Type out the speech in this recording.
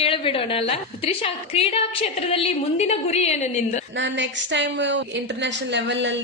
ಕೇಳ್ಬಿಡೋಣ ಅಲ್ಲ. ತ್ರಿಷಾ, ಕ್ರೀಡಾ ಕ್ಷೇತ್ರದಲ್ಲಿ ಮುಂದಿನ ಗುರಿ ಏನು ನಿಂದು? ನಾನ್ next time international level ಅಲ್ಲಿ.